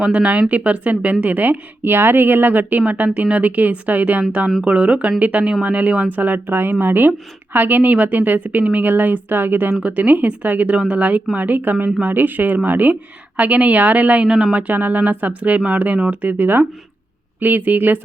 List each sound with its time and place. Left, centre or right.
0.0 s a woman's voice: right
4.2 s a woman's voice: right
9.8 s a woman's voice: right
14.3 s speech: centre
14.5 s a woman's voice: right